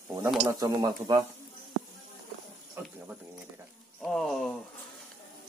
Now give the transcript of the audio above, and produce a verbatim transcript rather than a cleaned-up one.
Ona mona choma malko ba. Oh, tingaba tingga dera. Oh.